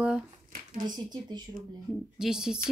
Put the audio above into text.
10 тысяч рублей. 10.